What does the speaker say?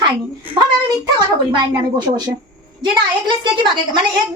খাইনি। ভাবে আমি মিথ্যা কথা বলি মায়ের নামে বসে বসে, যে না এগলেস কেকই মাকে, মানে।